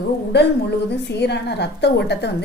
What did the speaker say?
உடல் முழுவதும் சீரான ரத்த ஓட்டத்தை வந்து